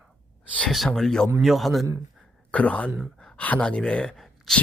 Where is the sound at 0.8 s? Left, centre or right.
Centre.